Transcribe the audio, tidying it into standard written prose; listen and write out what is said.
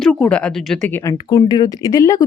ಕೂಡ ಅದು ಜೊತೆಗೆ ಅಂಟ್ಕೊಂಡಿರೋದು ಇದೆಲ್ಲ.